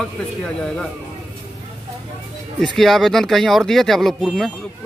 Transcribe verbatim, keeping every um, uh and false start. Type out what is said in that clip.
पेश किया जाएगा। इसकी आवेदन कहीं और दिए थे आप लोग पूर्व में? हम लोग।